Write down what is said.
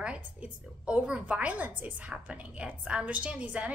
Right? It's over violence is happening. It's, I understand these